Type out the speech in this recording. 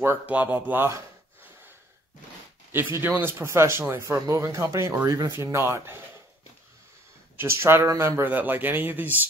Work, blah, blah, blah. If you're doing this professionally for a moving company, or even if you're not, just try to remember that like any of these